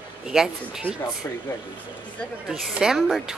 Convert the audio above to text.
You got some treats? Pretty good, he says. December.